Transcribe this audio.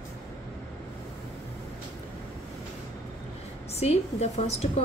See, the first